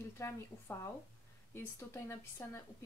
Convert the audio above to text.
Filtrami UV. Jest tutaj napisane.